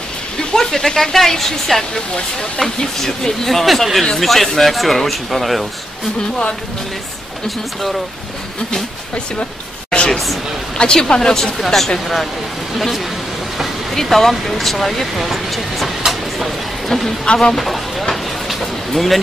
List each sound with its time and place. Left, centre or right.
0.6 s speech: centre
7.4 s speech: centre
9.8 s a sound: left
10.1 s speech: centre
10.8 s speech: centre
14.1 s speech: centre
16.0 s a sound: centre
17.2 s speech: centre
17.6 s a sound: centre